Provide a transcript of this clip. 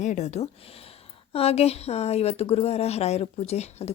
ಇಡೋದು. ಹಾಗೆ ಇವತ್ತು ಗುರುವಾರ ರಾಯರ ಪೂಜೆ ಅದು.